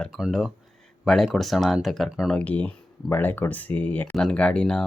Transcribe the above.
ಕರ್ಕೊಂಡು ಬಳೆ ಕೊಡಿಸೋಣ ಅಂತ ಕರ್ಕೊಂಡೋಗಿ ಬಳೆ ಕೊಡಿಸಿ, ನನ್ನ ಗಾಡಿನ.